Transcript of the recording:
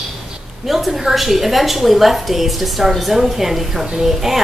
Milton Hershey eventually left Day's to start his own candy company.